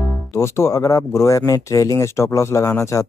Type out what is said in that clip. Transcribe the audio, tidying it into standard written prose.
दोस्तों, अगर आप ग्रो ऐप में trailing stop loss लगाना चाहते